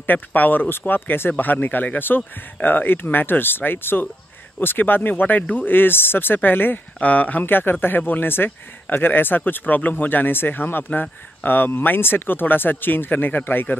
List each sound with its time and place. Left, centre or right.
0.0 s speech: left
7.0 s speech: left